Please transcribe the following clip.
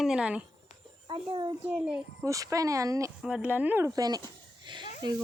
నాని ఊసిపోయినాయి అన్నీ, వడ్లన్నీ ఊడిపోయినాయి. ఇగో.